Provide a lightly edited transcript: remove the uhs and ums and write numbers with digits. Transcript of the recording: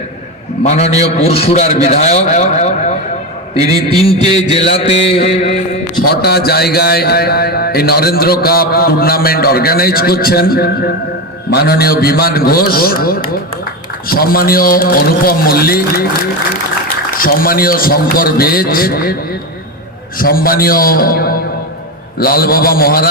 মাননীয় পুরশুড়ার বিধায়ক, তিনি তিনটে জেলাতে ছটা জায়গায় এই নরেন্দ্র cup tournament organise করছেন। মাননীয় বিমান ঘোষ, সম্মানীয় অনুপম মল্লিক, সম্মানীয় শঙ্কর বেজ, সম্মানীয় লালবাবা মহারাজ।